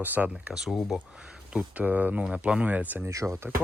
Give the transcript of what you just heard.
Розсадника сугубо. Тут ну, не планується нічого такого.